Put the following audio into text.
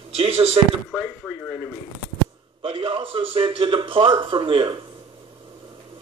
Jesus said to pray for your enemies, but he also said to depart from them.